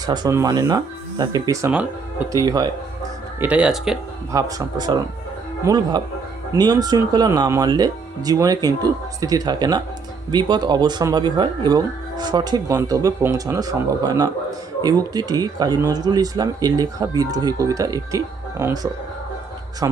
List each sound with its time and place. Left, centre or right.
0.0 s speech: centre
3.4 s speech: centre
4.3 s speech: centre